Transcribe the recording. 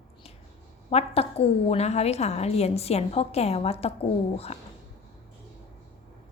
วัดตะกูนะคะพี่ขาเหรียญเสียนพ่อแก่วัดตะกูค่ะ